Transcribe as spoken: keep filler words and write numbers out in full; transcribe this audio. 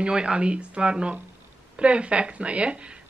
Njoj, ali stvarno preefektna je.